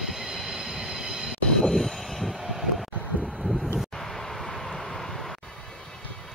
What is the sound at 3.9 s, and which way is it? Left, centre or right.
Vehicle, centre.